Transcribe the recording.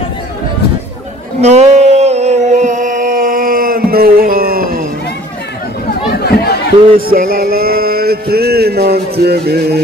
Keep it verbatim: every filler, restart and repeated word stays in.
No one, no one who shall I liken unto thee.